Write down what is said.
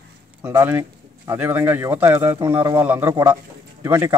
ఉండాలని, అదేవిధంగా యువత ఏదైతే ఉన్నారో వాళ్ళందరూ కూడా ఇటువంటి.